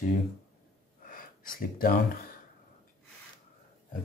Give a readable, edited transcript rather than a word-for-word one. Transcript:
To slip down.